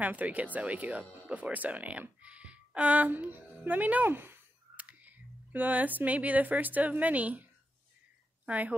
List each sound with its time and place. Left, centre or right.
0.0 s speech: right
4.7 s speech: right
8.5 s speech: right